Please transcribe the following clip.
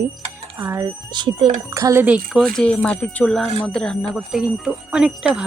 আর শীতের কালে দেখবো যে মাটির চুলার মধ্যে রান্না করতে কিন্তু অনেকটা ভালো।